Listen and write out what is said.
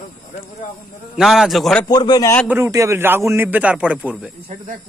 না না, ঘরে পড়বে না, একবারে উঠে যাবে, আগুন নিববে তারপরে পড়বে।